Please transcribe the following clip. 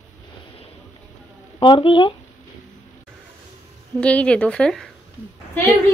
और भी है, यही दे दो फिर।